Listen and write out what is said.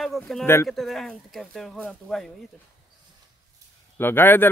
Algo que no es que te dejen, que te jodan tu gallo, ¿viste? Los gallos del